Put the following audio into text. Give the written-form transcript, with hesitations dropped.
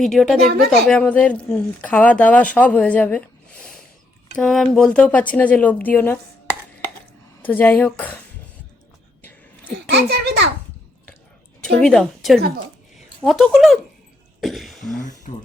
ভিডিওটা দেখবে তবে আমাদের খাওয়া দাওয়া সব হয়ে যাবে। তো আমি বলতেও পারছি না যে লোভ দিও না। তো যাই হোক, একটু চর্বি দাও, চর্বি দাও, চর্বি অতগুলো।